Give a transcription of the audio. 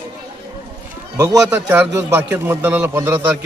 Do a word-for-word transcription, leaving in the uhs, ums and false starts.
बघू आता, चार दिवस बाकी आहेत मतदानाला, पंधरा तारखे.